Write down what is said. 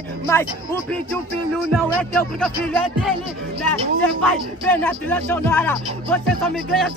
Mas o beat, o filho não é teu, porque o filho é dele, né? Cê vai ver na trilha sonora, você só me ganha.